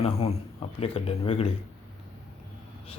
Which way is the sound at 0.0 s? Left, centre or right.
Left.